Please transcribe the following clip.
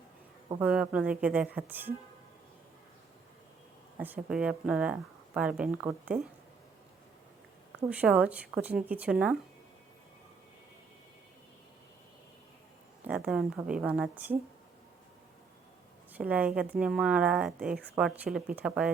ওভাবে আপনাদেরকে দেখাচ্ছি। আশা করি আপনারা পারবেন করতে। খুব সহজ, কঠিন কিছু না, সাধারণভাবেই বানাচ্ছি। আসলে আগেকার দিনে মারা এক্সপার্ট ছিল পিঠা পায়েস।